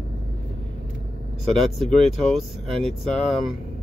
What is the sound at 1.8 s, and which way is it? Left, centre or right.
Speech, centre.